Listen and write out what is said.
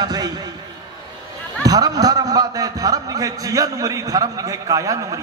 रई। धरम धरम बअदय, धरम निंग्है जिया नुम रई, धरम निंग्है काया नुम रई।